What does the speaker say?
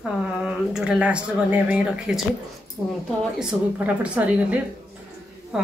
ଯେଉଁଟା ଲାଷ୍ଟରେ ବନେଇବା ପାଇଁ ରଖିଛି। ତ ଏସବୁ ଫଟାଫଟ ସରିଗଲେ।